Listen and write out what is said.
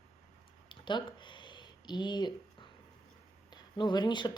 Так? І, ну, верніше,